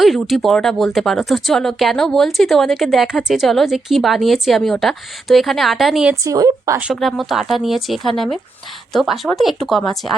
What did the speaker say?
ওই রুটি পরোটা বলতে পারো। তো চলো কেন বলছি তোমাদেরকে দেখাচ্ছি, চলো যে কি বানিয়েছি আমি ওটা। তো এখানে আটা নিয়েছি, ওই 500 গ্রাম মতো আটা নিয়েছি এখানে আমি। তো 500 গ্রাম থেকে একটু কম আছে। আর